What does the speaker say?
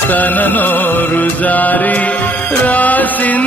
తన నోరు జారి రాసి.